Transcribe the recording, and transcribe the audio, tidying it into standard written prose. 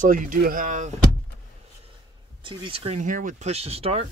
So you do have TV screen here with push to start.